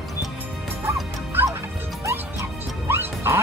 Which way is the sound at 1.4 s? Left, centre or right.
Right.